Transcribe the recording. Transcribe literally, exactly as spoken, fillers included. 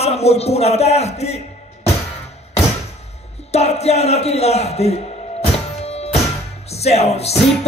Sammui punatähti. Tatjanakin lähti. Se on.